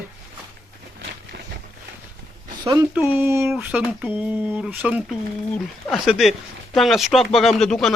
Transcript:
संतूर, संतूर, संतूर असं ते चांगला स्टॉक बघा आमच्या दुकानात.